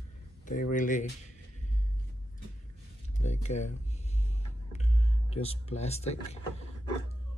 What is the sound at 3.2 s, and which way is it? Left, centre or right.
Speech, centre.